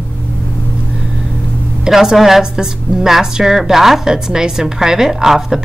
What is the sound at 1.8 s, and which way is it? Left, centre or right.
A woman's voice, centre.